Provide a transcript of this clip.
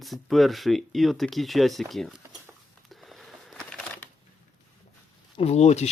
31 і отакі часики. В лоті.